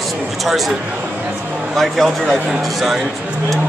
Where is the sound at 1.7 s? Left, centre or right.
Centre.